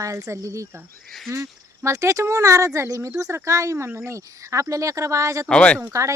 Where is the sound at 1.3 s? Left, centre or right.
Right.